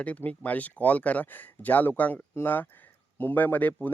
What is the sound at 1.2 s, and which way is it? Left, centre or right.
A man's voice, left.